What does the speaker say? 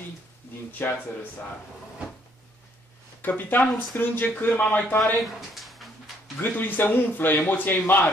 Din ceață răsare. Căpitanul strânge cârma mai tare, gâtul îi se umflă, emoția e mare.